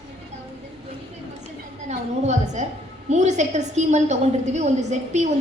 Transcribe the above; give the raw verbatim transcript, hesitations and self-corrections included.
Twenty five percent ಅಂತ ನಾವು ನೋಡುವಾಗ ಸರ್, ಮೂರು ಸೆಕ್ಟರ್ ಸ್ಕೀಮನ್ನು ತೊಗೊಂಡಿರ್ತೀವಿ. ಒಂದು ಝೆಡ್ ಪಿ, ಒಂದು.